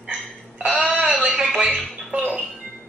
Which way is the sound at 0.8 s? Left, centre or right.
Centre.